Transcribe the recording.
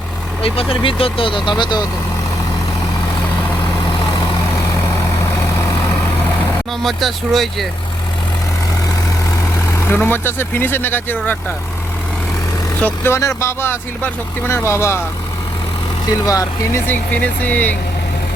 ওই পাশের ভিড় ধরতে হতো, তবে তো হতো। নম্বর চাষ শুরু হয়েছে, 2 নম্বর চাষে ফিনিশে দেখাচ্ছে রোটারটা। শক্তিমানের বাবা সিলভার, শক্তিমানের বাবা silver, finishing finishing.